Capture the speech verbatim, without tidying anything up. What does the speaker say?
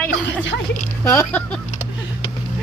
ใช่ ฮะ